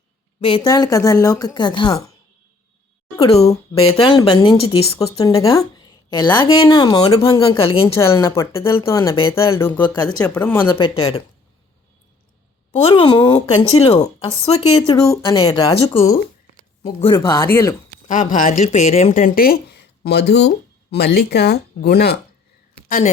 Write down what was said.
బేతాళ కథల్లో ఒక కథ. బేతాళని బంధించి తీసుకొస్తుండగా ఎలాగైనా మౌనభంగం కలిగించాలన్న పట్టుదలతో ఉన్న బేతాళుడు ఇంకో కథ చెప్పడం మొదలుపెట్టాడు. పూర్వము కంచిలో అశ్వకేతుడు అనే రాజుకు ముగ్గురు భార్యలు. ఆ భార్యల పేరేమిటంటే మధు, మల్లిక, గుణ అనే.